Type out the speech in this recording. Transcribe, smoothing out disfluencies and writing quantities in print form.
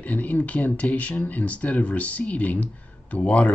An incantation, instead of receding, the water